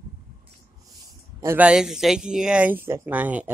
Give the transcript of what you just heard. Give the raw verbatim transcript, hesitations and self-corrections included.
That's about it to say to you guys. That's my.